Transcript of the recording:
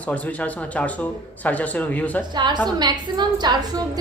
Shorts video ছাড়ার সময় 400, 450 এরকম ভিউজ হয়। 400, ম্যাক্সিমাম 400 অব্দি।